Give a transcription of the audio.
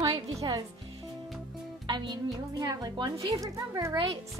Point because, I mean, you only have like one favorite number, right?